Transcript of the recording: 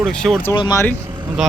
शेवटचं वळण मारील.